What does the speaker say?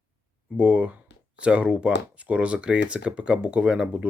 Бо ця група скоро закриється, КПК Буковина, бо дуже.